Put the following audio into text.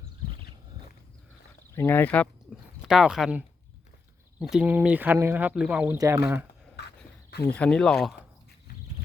เป็นไงครับ9คัน จริงๆมีคันนึงนะครับลืมเอากุญแจมา มีคันนี้หล่อ